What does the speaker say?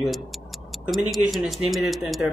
Communication is limited to.